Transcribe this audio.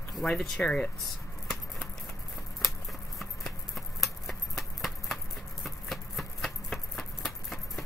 Why the Chariots?